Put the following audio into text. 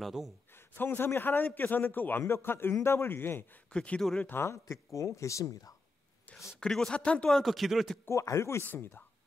몰라도 성삼위 하나님께서는 그 완벽한 응답을 위해 그 기도를 다 듣고 계십니다. 그리고 사탄 또한 그 기도를 듣고 알고 있습니다.